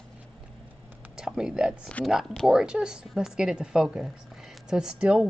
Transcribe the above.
Tell me that's not gorgeous. Let's get it to focus. So it's still